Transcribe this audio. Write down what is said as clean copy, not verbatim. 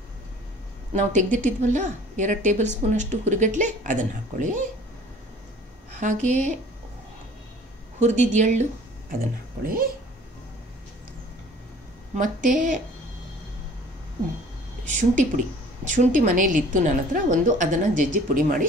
ನಾವು ತೆಗೆದಿಟ್ಟಿದ್ವಲ್ಲ 2 ಟೇಬಲ್ ಸ್ಪೂನಷ್ಟು ಹುರಿಗಡಲೆ, ಅದನ್ನು ಹಾಕ್ಕೊಳ್ಳಿ. ಹಾಗೆ ಹುರಿದಿದ್ದ ಎಳ್ಳು ಅದನ್ನು ಹಾಕ್ಕೊಳ್ಳಿ. ಮತ್ತು ಶುಂಠಿ ಪುಡಿ, ಶುಂಠಿ ಮನೆಯಲ್ಲಿತ್ತು ನನ್ನ ಹತ್ರ ಒಂದು, ಅದನ್ನು ಜಜ್ಜಿ ಪುಡಿ ಮಾಡಿ.